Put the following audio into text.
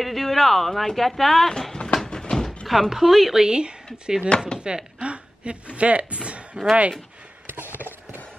To do it all, and I get that completely. Let's see if this will fit. It fits, right.